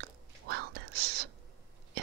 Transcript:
Wellness.